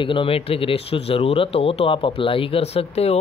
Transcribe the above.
Trigonometric ratio ज़रूरत हो तो आप अप्लाई कर सकते हो।